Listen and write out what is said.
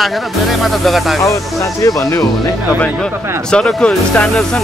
अब साँच्चै भन्ने हो भने तपाईँको सडकको स्ट्यान्डर्ड छ।